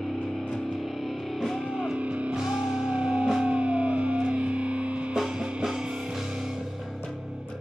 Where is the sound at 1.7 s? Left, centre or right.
Centre.